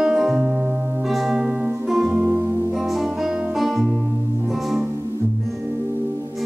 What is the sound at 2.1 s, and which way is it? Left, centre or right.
Music, right.